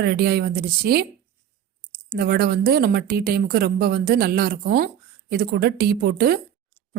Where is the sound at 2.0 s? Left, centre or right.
Right.